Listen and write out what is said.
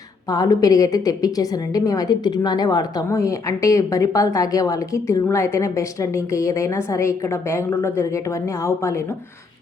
పాలు పెరుగు అయితే తెప్పించేసానండి. మేమైతే తిరుమలనే వాడతాము. అంటే బరిపాలు తాగే వాళ్ళకి తిరుమల అయితేనే బెస్ట్ అండి. ఇంకా ఏదైనా సరే ఇక్కడ బెంగళూరులో దొరికేటివన్నీ ఆవు పాలేను.